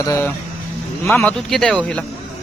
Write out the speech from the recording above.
तर मामा, दूध किती आहे हो हिला?